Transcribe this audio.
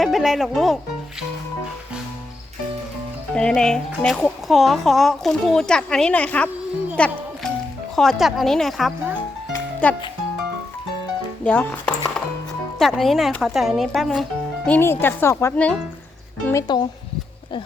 ไม่เป็นไรหรอกลูก ไหนไหนไหนขอคุณครูจัดอันนี้หน่อยครับ จัด ขอจัดอันนี้หน่อยครับ จัด เดี๋ยว จัดอันนี้หน่อยขอจัดอันนี้แป๊บนึงนี่นี่จัดศอกแป๊บนึง มันไม่ตรง เออ